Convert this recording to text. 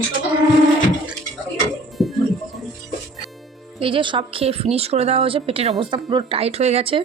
এই যে সব খেয়ে ফিনিশ করে দেওয়া হয়েছে, পেটের অবস্থা পুরো টাইট হয়ে গেছে।